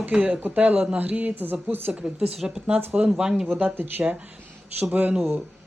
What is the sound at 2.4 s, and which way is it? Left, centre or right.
Speech, right.